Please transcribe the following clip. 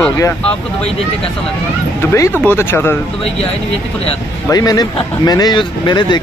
हो गया। आपको दुबई देख के कैसा लगा? दुबई तो बहुत अच्छा था। दुबई गया ही नहीं, तो लिया। भाई मैंने देखा।